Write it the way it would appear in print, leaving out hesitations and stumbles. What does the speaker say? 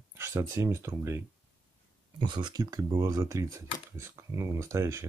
60-70 рублей. Ну, со скидкой была за 30. То есть, ну, настоящая.